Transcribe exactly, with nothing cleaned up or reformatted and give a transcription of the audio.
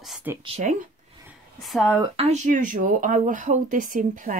Stitching. So as usual, I will hold this in place.